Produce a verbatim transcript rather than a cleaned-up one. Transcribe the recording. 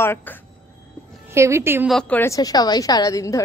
Work, heavy team work করেছে সবাই সারাদিন ধরে।